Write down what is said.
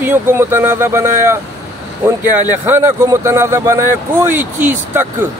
को मुतनाज़ा बनाया, उनके अहल खाना को मुतनाज़ा बनाया, कोई चीज़ तक।